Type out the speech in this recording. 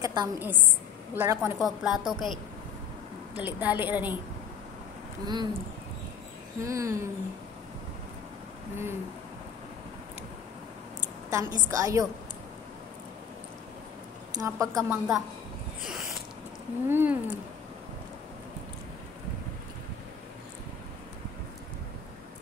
Katamis. Wala ra ko ni kuhag plato kay dali-dali ra ni. Tamis kaayo. Nga pagkamangga.